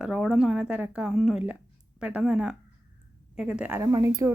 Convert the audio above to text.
റോഡൊന്നും അങ്ങനെ തിരക്കാവൊന്നുമില്ല. പെട്ടെന്ന് തന്നെ ഏകദേശം അരമണിക്കൂർ.